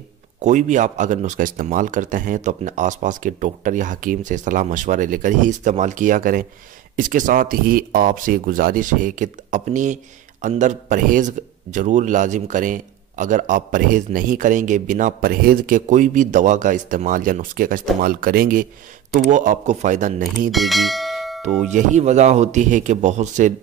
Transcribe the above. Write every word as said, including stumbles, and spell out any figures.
कोई भी आप अगर नुस्खा इस्तेमाल करते हैं तो अपने आसपास के डॉक्टर या हकीम से सलाह मशवरे लेकर ही इस्तेमाल किया करें। इसके साथ ही आपसे गुजारिश है कि अपने अंदर परहेज़ ज़रूर लाजिम करें। अगर आप परहेज़ नहीं करेंगे, बिना परहेज़ के कोई भी दवा का इस्तेमाल या नुस्खे का इस्तेमाल करेंगे तो वो आपको फ़ायदा नहीं देगी। तो यही वजह होती है कि बहुत से।